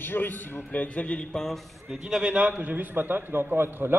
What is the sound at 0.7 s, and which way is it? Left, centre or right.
Speech, left.